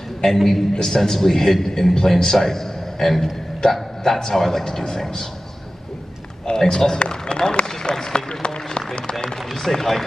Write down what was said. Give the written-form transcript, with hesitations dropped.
And we ostensibly hid in plain sight. And that's how I like to do things. Thanks, Also, my mom is just on speakerphone. She's a big fan. Can you just say hi?